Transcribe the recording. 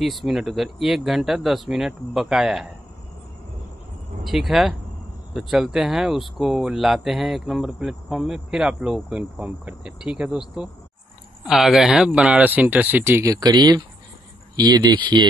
30 minute उधर, 1 घंटा 10 minute बकाया है। ठीक है, तो चलते हैं, उसको लाते हैं 1 नंबर प्लेटफॉर्म में, फिर आप लोगों को इन्फॉर्म करते हैं। ठीक है दोस्तों, आ गए हैं बनारस इंटरसिटी के करीब। ये देखिए।